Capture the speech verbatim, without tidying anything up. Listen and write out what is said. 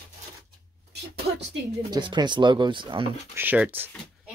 He puts things in there. Just prints logos on shirts.